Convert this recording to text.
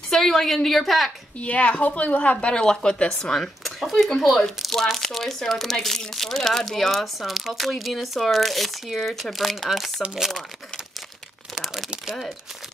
Sarah, you want to get into your pack? Yeah, hopefully we'll have better luck with this one. Hopefully you can pull a Blastoise or a Mega Venusaur. That'd be awesome. Hopefully Venusaur is here to bring us some luck. That would be good.